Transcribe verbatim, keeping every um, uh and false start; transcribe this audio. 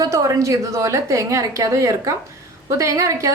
തോരൻ ചെയ്തതുപോലെ തേങ്ങ അരയ്ക്കാതെ ചേർക്കാം. അപ്പോൾ തേങ്ങ അരയ്ക്കാതെ.